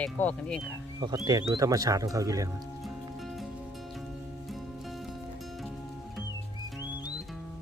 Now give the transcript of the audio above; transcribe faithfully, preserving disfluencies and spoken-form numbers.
ตกกอขึ้นเองค่ะ เพราะเขาแตกโดยธรรมชาติของเขาอยู่แล้ว